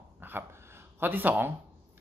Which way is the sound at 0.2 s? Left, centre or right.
Right.